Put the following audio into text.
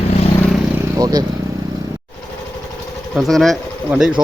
Okay friends, അങ്ങനെ വണ്ടി.